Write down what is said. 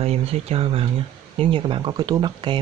Bây giờ mình sẽ cho vào nha. Nếu như các bạn có cái túi bắt kem.